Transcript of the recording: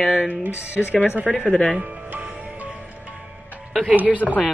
And just get myself ready for the day. Okay, here's the plan.